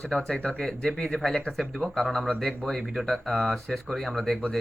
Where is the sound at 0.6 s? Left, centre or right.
Centre.